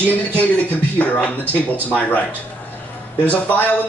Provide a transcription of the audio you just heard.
She indicated a computer on the table to my right. There's a file in